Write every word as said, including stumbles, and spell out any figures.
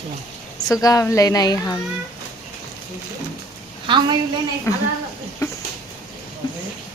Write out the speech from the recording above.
શું કામ લઈને આવી હામ? હા, મયું લઈને.